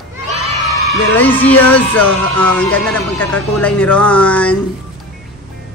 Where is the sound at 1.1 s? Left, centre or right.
Centre.